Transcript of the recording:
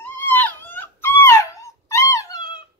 (no speech)